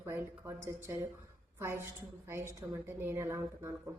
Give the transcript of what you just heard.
Wild cards వచ్చారు. Fire storm అంటే నేను ఎలా ఉంటుంది అనుకుంటున్నాను.